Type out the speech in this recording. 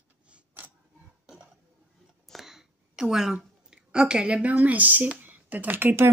E voilà. Ok, li abbiamo messi. Aspetta, il creeper.